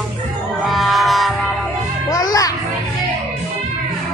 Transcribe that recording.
Wala.